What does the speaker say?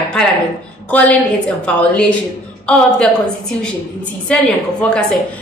Parliament, calling it a violation of the constitution. Nti sɛnea nkurɔfoɔ ka sɛ.